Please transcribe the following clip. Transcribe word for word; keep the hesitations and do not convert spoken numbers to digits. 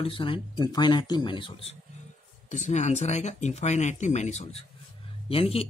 Solution and infinitely many solution. तो इसमें answer आएगा infinitely many solution, यानी कि।